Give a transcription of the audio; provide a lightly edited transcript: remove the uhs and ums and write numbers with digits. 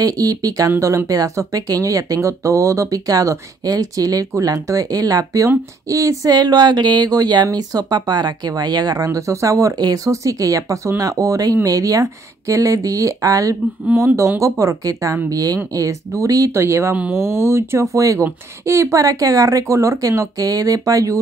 Y picándolo en pedazos pequeños, ya tengo todo picado, el chile, el culantro, el apio, y se lo agrego ya a mi sopa para que vaya agarrando ese sabor. Eso sí que ya pasó una hora y media que le di al mondongo, porque también es durito, lleva mucho fuego, y para que agarre color, que no quede payulo.